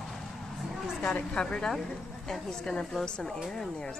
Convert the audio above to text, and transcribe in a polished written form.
He's got it covered up, and he's going to blow some air in there.